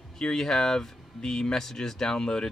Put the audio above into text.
Here you have the messages downloaded.